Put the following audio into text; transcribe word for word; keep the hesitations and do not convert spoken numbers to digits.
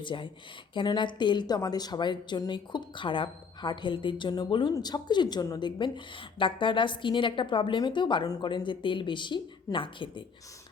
যায়। কেননা তেল তো আমাদের সবার জন্যই খুব খারাপ, হার্ট হেলথের জন্য বলুন, সব কিছুর জন্য। দেখবেন ডাক্তাররা স্কিনের একটা প্রবলেমেতেও বারণ করেন যে তেল বেশি না খেতে।